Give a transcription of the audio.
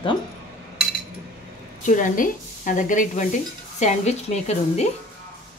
చూడండి, నా దగ్గర ఇటువంటి శాండ్విచ్ మేకర్ ఉంది.